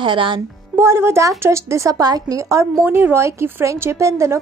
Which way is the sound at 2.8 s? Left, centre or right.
Right.